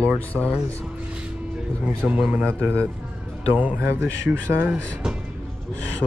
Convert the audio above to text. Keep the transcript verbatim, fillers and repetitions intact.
Large size. There's gonna be some women out there that don't have this shoe size. So.